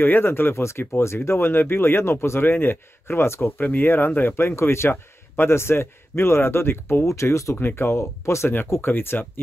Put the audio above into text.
Jedan telefonski poziv i dovoljno je bilo jedno upozorenje hrvatskog premijera Andreja Plenkovića pa da se Milorad Dodik povuče i ustukne kao posljednja kukavica.